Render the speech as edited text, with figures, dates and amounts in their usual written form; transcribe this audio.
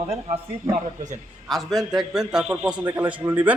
আমাদের Hasib perfect fashion. আসবেন, দেখবেন, তারপর পছন্দের কালেকশনগুলো নেবেন।